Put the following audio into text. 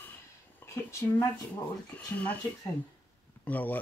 Kitchen Magic. What was the Kitchen Magic thing? No, like.